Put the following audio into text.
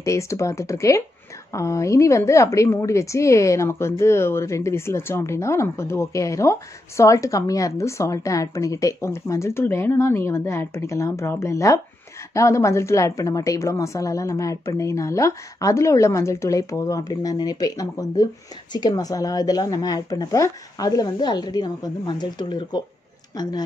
Taste பார்த்துட்ருக்கேன். இனி வந்து அப்படியே மூடி வச்சு நமக்கு வந்து ஒரு 2 விசில் வச்சோம் அப்படின்னா நமக்கு வந்து ஓகே ஆயிரும். சால்ட்டு கம்மியாக இருந்து சால்ட்டும் ஆட் பண்ணிக்கிட்டேன். உங்களுக்கு மஞ்சள் தூள் வேணும்னா நீங்கள் வந்து ஆட் பண்ணிக்கலாம், ப்ராப்ளம் இல்லை. நான் வந்து மஞ்சள் தூள் ஆட் பண்ண மாட்டேன். இவ்வளோ மசாலாலாம் நம்ம ஆட் பண்ணினால அதில் உள்ள மஞ்சள் தூளே போதும் அப்படின்னு நான் நினைப்பேன். நமக்கு வந்து சிக்கன் மசாலா இதெல்லாம் நம்ம ஆட் பண்ணப்போ அதில் வந்து ஆல்ரெடி நமக்கு வந்து மஞ்சள் தூள் இருக்கும். அதனால.